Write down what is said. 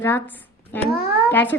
Yani gerçek.